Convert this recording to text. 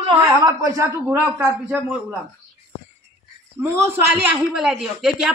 নহয়, আমাক পইচাটো ঘূৰাওক, তাৰপিছত মই ওলাম। মোৰ ছোৱালী আহিবলৈ দিয়ক, তেতিয়া।